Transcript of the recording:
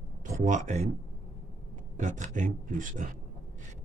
3n 4n plus 1.